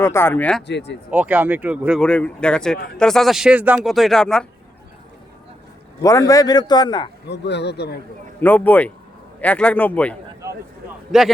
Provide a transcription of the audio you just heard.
Army, হ্যাঁ? জি জি। ওকে, আমি একটু ঘুরে ঘুরে দেখাচ্ছি। তাহলে চাচা, শেষ দাম কত এটা আপনার? বলেন ভাই, বিরক্ত হন না। 90,000 দাম। 90, 1,90,000। দেখেন।